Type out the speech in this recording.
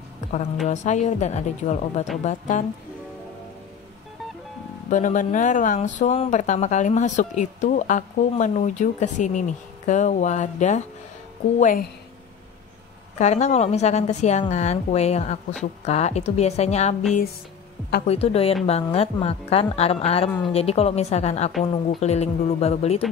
Orang jual sayur dan ada jual obat-obatan. Bener-bener langsung pertama kali masuk itu aku menuju ke sini nih, ke wadah kue. Karena kalau misalkan kesiangan, kue yang aku suka itu biasanya habis. Aku itu doyan banget makan arem-arem. Jadi kalau misalkan aku nunggu keliling dulu baru beli itu.